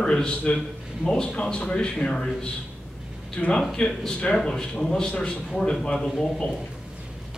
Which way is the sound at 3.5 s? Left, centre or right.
Centre.